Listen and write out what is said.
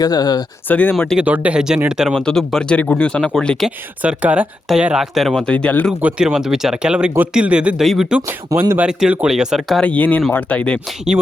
ಸದ್ಯದ ಮಟ್ಟಿಗೆ ದೊಡ್ಡ ಹೆಜ್ಜೆ ನೀಡ್ತಾ ಇರುವಂಥದ್ದು, ಭರ್ಜರಿ ಗುಡ್ ನ್ಯೂಸನ್ನು ಕೊಡಲಿಕ್ಕೆ ಸರ್ಕಾರ ತಯಾರಾಗ್ತಾ ಇರುವಂಥದ್ದು. ಇದು ಎಲ್ರಿಗೂ ಗೊತ್ತಿರುವಂಥ ವಿಚಾರ. ಕೆಲವರಿಗೆ ಗೊತ್ತಿಲ್ಲದೆ ಇದ್ದರೆ ದಯವಿಟ್ಟು ಒಂದು ಬಾರಿ ತಿಳ್ಕೊಳ್ಳಿ, ಈಗ ಸರ್ಕಾರ ಏನೇನು ಮಾಡ್ತಾ ಇದೆ. ಈ.